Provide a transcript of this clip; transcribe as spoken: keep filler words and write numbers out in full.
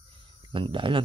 Mình để lên.